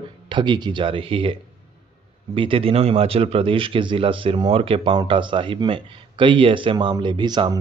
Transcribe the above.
ठगी की जा रही है। बीते दिनों हिमाचल प्रदेश के जिला सिरमौर के पांवटा साहिब में कई ऐसे मामले भी सामने।